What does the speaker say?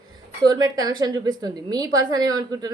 Soulmate connection చూపిస్తుంది. మీ person ఏమనుకుంటున్నారు?